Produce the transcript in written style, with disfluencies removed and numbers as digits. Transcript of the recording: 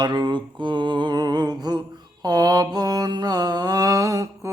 কভু হব না।